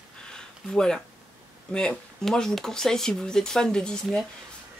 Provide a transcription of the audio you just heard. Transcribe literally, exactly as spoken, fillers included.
Voilà. Mais moi je vous conseille, si vous êtes fan de Disney,